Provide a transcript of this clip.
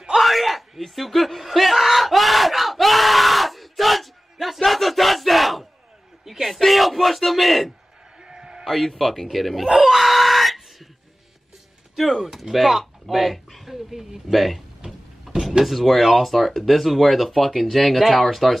Oh, yeah! He's too good. Yeah. Touch! That's a touchdown! You can't Steele pushed him in! Are you fucking kidding me? What? Dude. Bay, Bay, Bay. This is where it all starts. This is where the fucking Jenga tower starts.